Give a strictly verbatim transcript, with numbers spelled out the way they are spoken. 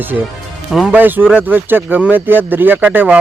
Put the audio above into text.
છે. મુંબઈ સુરત વચ્ચે ગમે ત્યાં દરિયાકાંઠે.